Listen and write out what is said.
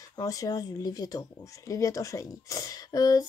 En recherche du Léviator rouge, Léviator Shiny.